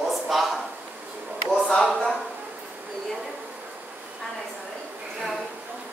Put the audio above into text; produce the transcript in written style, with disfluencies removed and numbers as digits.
Voz baja, voz alta. Liliana. Ana Isabel.